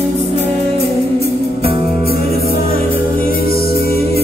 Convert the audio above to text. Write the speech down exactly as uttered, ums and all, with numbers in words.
Could I finally see?